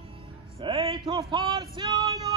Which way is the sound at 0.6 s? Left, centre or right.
Centre.